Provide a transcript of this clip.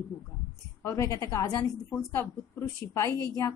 होगा। और वह कहता है कि आज़ाद हिंद फौज का भूतपूर्व सिपाही है, यह।